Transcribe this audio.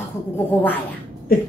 Khögu gogowaya.